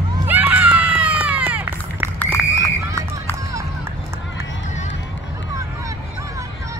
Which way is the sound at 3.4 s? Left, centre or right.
Centre.